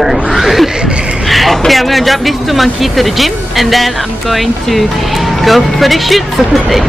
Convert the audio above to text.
Okay, I'm gonna drop these two monkeys to the gym and then I'm going to go for the shoot.